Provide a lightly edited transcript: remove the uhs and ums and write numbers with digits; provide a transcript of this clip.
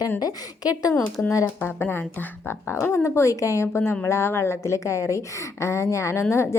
കെട്ട് നോക്കുന്ന ഒരു അപ്പാപ്പനാണ് കേട്ടോ. അപ്പം അപ്പാപ്പൻ വന്ന് പോയി കഴിഞ്ഞപ്പോൾ നമ്മൾ ആ വള്ളത്തിൽ കയറി ഞാനൊന്ന്.